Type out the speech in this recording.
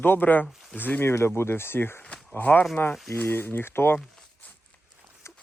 Добре, зимівля буде всіх гарна і ніхто.